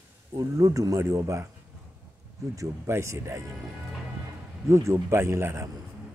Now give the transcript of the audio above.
Olódùmarè ọba yóò jọ bá ìṣẹ̀dá yín mu, yóò jọ bá yín lára mu.